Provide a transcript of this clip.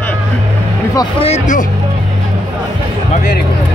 Mi fa freddo. Ma vieni.